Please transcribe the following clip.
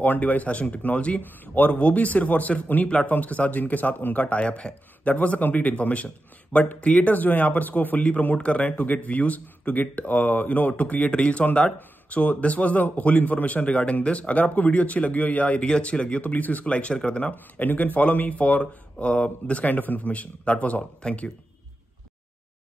On device hashing technology, और वो भी सिर्फ और सिर्फ उन्हीं प्लेटफॉर्म्स के साथ जिनके साथ उनका टाई अप है। That was the complete information. But creators जो है यहाँ पर इसको फुल्ली प्रमोट कर रहे हैं to get views, to get you know to create reels on that. So this was the whole information regarding this. अगर आपको वीडियो अच्छी लगी हो या रील अच्छी लगी हो तो प्लीज इसको लाइक शेयर कर देना, and you can follow me for this kind of information. That was all, thank you.